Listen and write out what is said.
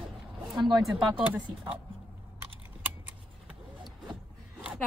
I'm going to buckle the seatbelt.